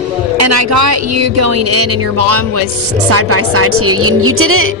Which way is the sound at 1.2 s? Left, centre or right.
Right.